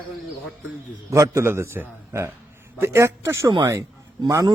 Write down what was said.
ঘর তুলে দিচ্ছে। হ্যাঁ, তো একটা সময় মানুষ।